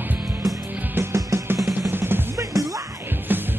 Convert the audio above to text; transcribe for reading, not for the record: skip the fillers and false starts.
Many lives.